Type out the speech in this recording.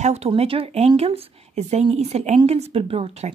How to measure angles، إزاي نقيس ال angles بال protractor.